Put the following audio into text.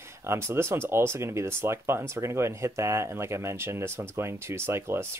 So this one's also going to be the select button, so we're going to go ahead and hit that, and like I mentioned, this one's going to cycle us